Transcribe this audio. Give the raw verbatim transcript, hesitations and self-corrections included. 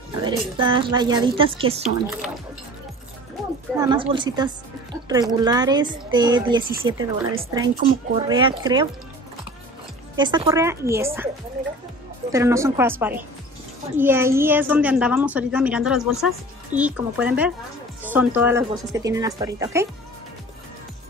A ver, estas rayaditas que son. Nada más bolsitas regulares de diecisiete dólares. Traen como correa, creo. Esta correa y esa. Pero no son crossbody. Y ahí es donde andábamos ahorita mirando las bolsas. Y como pueden ver, son todas las bolsas que tienen hasta ahorita, ¿ok?